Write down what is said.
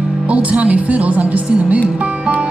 Old-timey fiddles, I'm just in the mood.